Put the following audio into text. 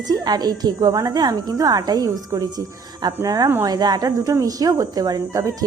আর এই ঠেকুয়া বানাতে আমি কিন্তু আটাই ইউজ করেছি। আপনারা ময়দা আটা দুটো মিশিয়েও করতে পারেন, তবে।